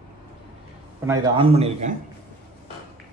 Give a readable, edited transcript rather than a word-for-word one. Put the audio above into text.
இப்போ நான் இதை ஆன் பண்ணியிருக்கேன்.